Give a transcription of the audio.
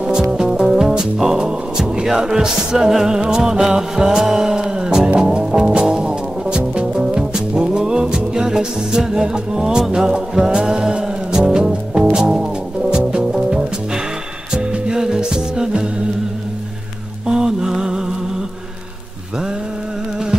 Oh, yarısını ona ver. Oh, yarısını ona ver. Yarısını ona ver.